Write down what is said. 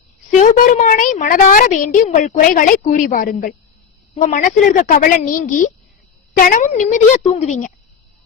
சிவபெருமானை மனதார வேண்டி உங்கள் குறைகளை கூறி வாருங்கள். உங்க மனசுல இருக்க கவலை நீங்கி தினமும் நிம்மதியா தூங்குவீங்க.